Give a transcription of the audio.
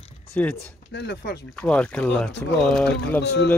زيد. لا لا فرج. تبارك الله تبارك الله، بسم الله.